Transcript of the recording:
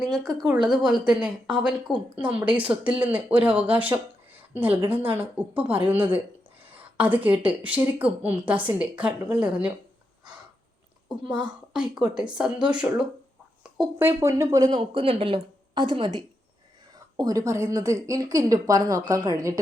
നിങ്ങൾക്കൊക്കെ ഉള്ളതുപോലെ തന്നെ അവൻക്കും നമ്മുടെ ഈ സ്വത്തിൽ നിന്ന് ഒരവകാശം നൽകണമെന്നാണ് ഉപ്പ പറയുന്നത്. അത് കേട്ട് ശരിക്കും മുംതാസിന്റെ കണ്ണുകൾ നിറഞ്ഞു. ഉമ്മ ആയിക്കോട്ടെ, സന്തോഷമുള്ളൂ. ഉപ്പയെ പൊന്നു പോലെ നോക്കുന്നുണ്ടല്ലോ, അത് മതി. ഓര് പറയുന്നത് എനിക്ക് എന്റെ ഉപ്പാനെ നോക്കാൻ കഴിഞ്ഞിട്ടില്ല.